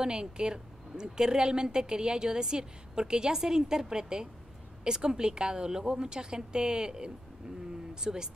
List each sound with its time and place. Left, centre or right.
0.0 s a woman's voice: right